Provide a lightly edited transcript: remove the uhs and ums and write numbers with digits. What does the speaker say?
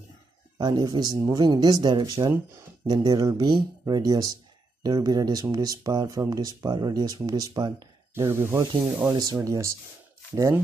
And if it's moving in this direction, then there will be radius. There will be radius from this part, from this part, radius from this part. There will be whole thing, all is radius. Then.